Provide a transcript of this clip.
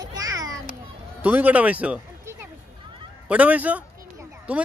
তুমি কটা পাইছো? কটা পাইছো তুমি?